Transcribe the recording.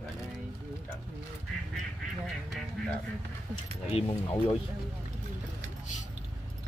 Im ông nội rồi.